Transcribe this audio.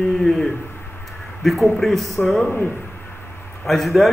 de compreensão, as ideias.